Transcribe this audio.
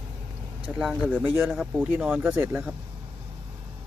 ชั้นล่างก็เหลือไม่เยอะแล้วครับ ปูที่นอนก็เสร็จแล้วครับ